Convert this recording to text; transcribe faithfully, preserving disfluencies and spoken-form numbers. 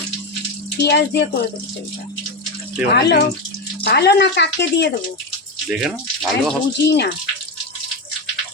পেঁয়াজ দিয়ে করে দেবো তেলটা। সে ভালো অনেকদিন ভালো না কাকে দিয়ে দেবো? দেখে না ভালো আমি বুঝি না।